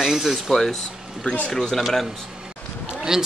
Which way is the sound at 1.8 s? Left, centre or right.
Centre.